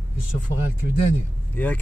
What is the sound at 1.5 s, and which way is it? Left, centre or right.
Speech, centre.